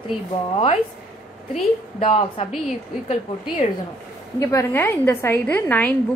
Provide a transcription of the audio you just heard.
3 boys, 3 dogs அப்படி equal போட்டு எழுதணும். இங்கே பாருங்க, இந்த சைடு 9.